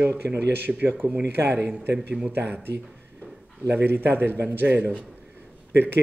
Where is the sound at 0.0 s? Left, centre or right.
Right.